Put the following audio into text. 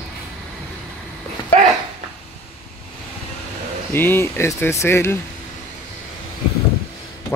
Y este es el